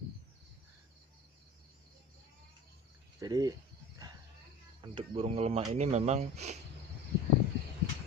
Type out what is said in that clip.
Jadi untuk burung ngelemak ini memang